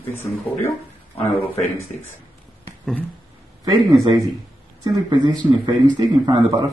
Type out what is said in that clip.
With some cordial on our little feeding sticks. Feeding is easy. Simply position your feeding stick in front of the butterfly.